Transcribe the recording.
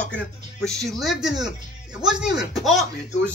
But she lived in it wasn't even an apartment. It was.